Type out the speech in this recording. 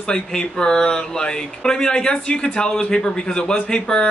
Like paper, like, but I mean, I guess you could tell it was paper because it was paper.